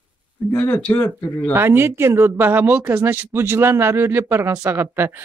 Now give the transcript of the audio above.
Дуния да тюбеп турду. А не этгенди ол богомолка, значит, бу джылан ары ёрлеп баргъан сагъатда?